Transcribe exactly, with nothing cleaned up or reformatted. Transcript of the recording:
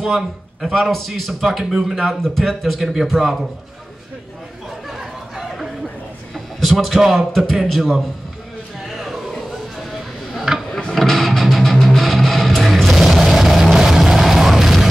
One, if I don't see some fucking movement out in the pit, there's gonna be a problem. This one's called The Pendulum.